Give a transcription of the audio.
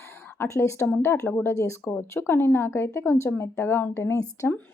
అట్లా ఇష్టం ఉంటే అట్లా కూడా చేసుకోవచ్చు. కానీ నాకైతే కొంచెం మెత్తగా ఉంటేనే ఇష్టం.